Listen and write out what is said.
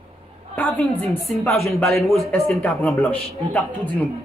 Pa vin di m si n pa jwenn balèn woz èske n ka pran blanch. M t ap tou di nou.